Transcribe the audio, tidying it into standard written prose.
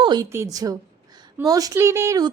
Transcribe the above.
ঐতিহ্য। মসলিনের।